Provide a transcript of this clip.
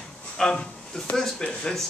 The first bit of this